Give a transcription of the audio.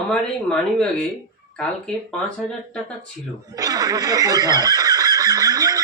আমার এই মানিব্যাগে কালকে 5000 টাকা ছিল, ওটা কোথায়?